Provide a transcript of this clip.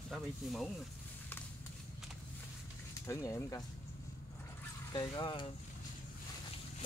Đó bị chi mũ nè. Thử nghiệm coi. Cây có.